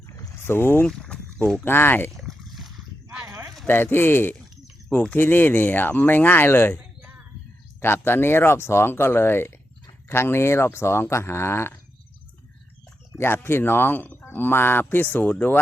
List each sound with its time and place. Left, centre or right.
0.4 s speech: left
0.9 s boat: centre
1.6 s speech: left
2.0 s a sound: centre
3.7 s speech: left
7.8 s speech: left
13.1 s speech: left